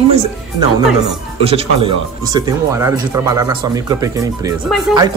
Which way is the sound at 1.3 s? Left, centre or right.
Centre.